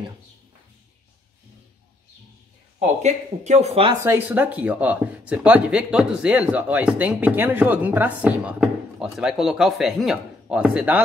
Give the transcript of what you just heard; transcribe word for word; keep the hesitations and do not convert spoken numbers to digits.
Ó, o que, o que eu faço é isso daqui, ó, ó. Você pode ver que todos eles, ó, ó, eles têm um pequeno joguinho pra cima, ó. Ó, você vai colocar o ferrinho, ó, ó, você dá uma